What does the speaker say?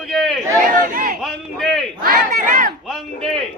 Vande Vande.